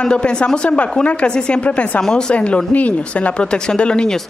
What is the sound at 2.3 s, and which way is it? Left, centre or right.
Speech, left.